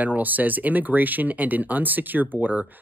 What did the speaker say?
General says immigration and an unsecure border